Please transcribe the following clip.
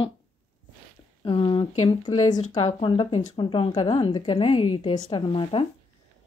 Chemicalised కాకుండా పెంచుకుంటాం కదా, అందుకనే ఈ టేస్ట్ అన్నమాట.